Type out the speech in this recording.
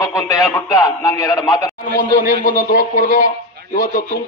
ಅಂತ ಹೇಳ್ಬಿಡ್ತಾ ನನ್ಗೆ ಎರಡು ಮಾತು. ಮುಂದೆ ನೀನ್ ಮುಂದೆ ಹೋಗ್ಕೊಡ್ದು ಇವತ್ತು.